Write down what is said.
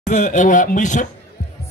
Wa mwisho.